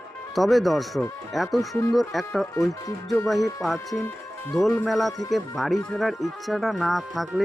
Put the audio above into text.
তবে দর্শক, এত সুন্দর একটা ঐতিহ্যবাহী প্রাচীন দোল মেলা থেকে বাড়ি ফেরার ইচ্ছাটা না থাকলে।